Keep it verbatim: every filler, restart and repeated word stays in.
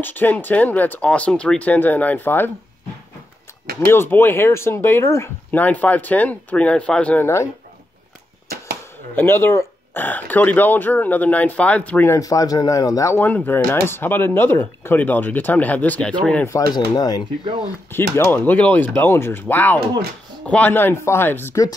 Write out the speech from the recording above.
ten ten, that's awesome. Three tens and a nine five. Neil's boy, Harrison Bader, nine five ten, three nine fives and a nine. Another Cody Bellinger, another nine five, three nine fives and a nine on that one. Very nice. How about another Cody Bellinger? Good time to have this guy. Three nine fives and a nine. Keep going. Keep going. Look at all these Bellingers. Wow. Quad nine fives. It's good.